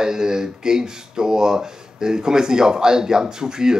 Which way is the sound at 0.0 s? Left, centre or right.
Centre.